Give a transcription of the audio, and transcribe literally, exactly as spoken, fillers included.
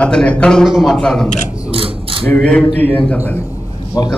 అతను ఎక్కడ కూడా మాట్లాడడం లే, మేము ఏమిటి ఏం కథ అని. ఒక్క.